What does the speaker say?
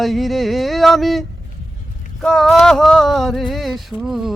রে আমি কাহারে।